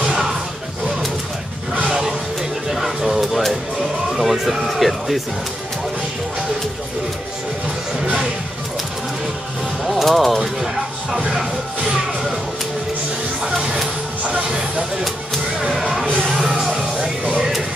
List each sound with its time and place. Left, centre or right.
0.0 s a sound: centre
1.7 s music: right
2.7 s a sound: centre
4.2 s speech: centre
9.8 s speech: centre
13.4 s music: centre
15.6 s music: centre